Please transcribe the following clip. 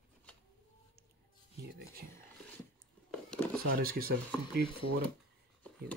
ये देखें सारे इसके सब कंप्लीट 4। ये।